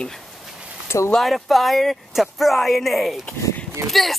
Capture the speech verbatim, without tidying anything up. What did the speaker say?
To light a fire, to fry an egg. This